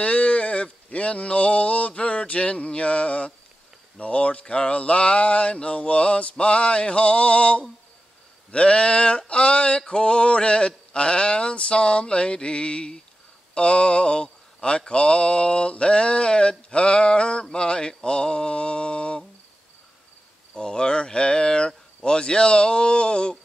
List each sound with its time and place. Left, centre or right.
0.0 s a sound: left
8.5 s mantra: left
20.5 s speech: centre